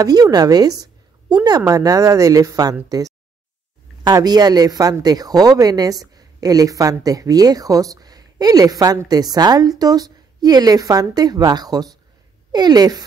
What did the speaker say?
Había una vez una manada de elefantes. Había elefantes jóvenes, elefantes viejos, elefantes altos y elefantes bajos.